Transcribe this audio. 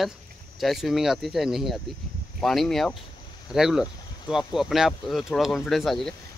चाहे स्विमिंग आती है चाहे नहीं आती, पानी में आओ रेगुलर, तो आपको अपने आप थोड़ा कॉन्फिडेंस आ जाएगा।